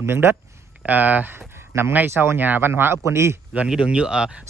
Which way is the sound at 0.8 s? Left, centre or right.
Right.